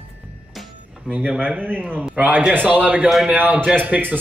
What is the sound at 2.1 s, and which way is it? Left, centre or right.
Speech, right.